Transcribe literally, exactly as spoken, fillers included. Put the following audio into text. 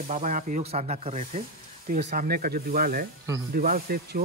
बाबा यहाँ पे योग साधना कर रहे थे, तो ये सामने का जो दीवार है, दीवार से एक चोर।